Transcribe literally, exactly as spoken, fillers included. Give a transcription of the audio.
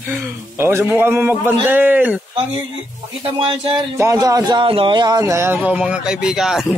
Oh, subukan mo magbandil. Pakita mo nga yun, sir. Yung Saan, saan, saan? Oh, ayan, ayan po mga kaibigan.